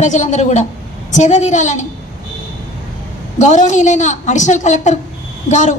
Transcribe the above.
ప్రజలందరూ కూడా సేదతీరాలని గౌరవనీయులైన అడిషనల్ కలెక్టర్ గారు.